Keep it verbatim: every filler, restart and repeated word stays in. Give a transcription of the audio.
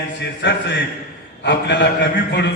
शिरसाट साहेब आपल्याला कमी पडून.